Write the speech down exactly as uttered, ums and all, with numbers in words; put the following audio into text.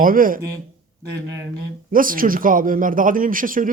Abi nasıl çocuk abi Ömer? Daha demin bir şey söylüyordu.